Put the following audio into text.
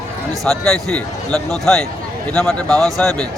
અને સાચકાઈથી લગ્નો થાય એના માટે બાબા સાહેબે.